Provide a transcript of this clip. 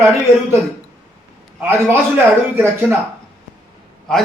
అడవి పెరుగుతుంది. ఆదివాసులే అడవికి రక్షణ.